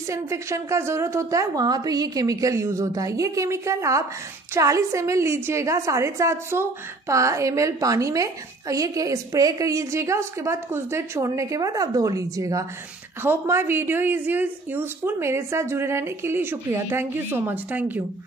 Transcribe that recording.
Disinfection का ज़रूरत होता है वहाँ पे ये केमिकल यूज़ होता है। ये केमिकल आप 40 ml लीजिएगा, 750 ml पानी में ये स्प्रे कर लीजिएगा, उसके बाद कुछ देर छोड़ने के बाद आप धो लीजिएगा। Hope my video is useful. मेरे साथ जुड़े रहने के लिए शुक्रिया। Thank you so much. Thank you.